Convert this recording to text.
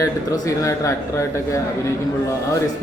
ഇത്ര സീനിയറായിട്ട് ആക്ടറായിട്ടൊക്കെ അഭിനയിക്കുമ്പോഴുള്ള ആ ഒരു.